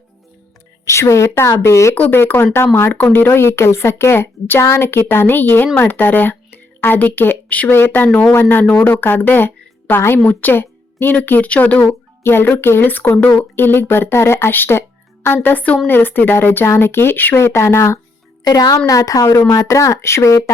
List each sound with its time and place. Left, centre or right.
0.9 s speech: left
2.0 s speech: left
3.2 s speech: left
7.8 s a woman's voice: left
12.2 s speech: left
15.4 s a woman's voice: left
18.9 s speech: left